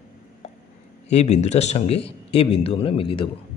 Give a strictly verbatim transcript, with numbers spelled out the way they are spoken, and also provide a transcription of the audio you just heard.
এই বিন্দুটার সঙ্গে এ বিন্দু আমরা মিলিয়ে দেবো।